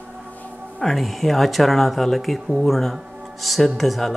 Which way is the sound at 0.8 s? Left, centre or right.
Centre.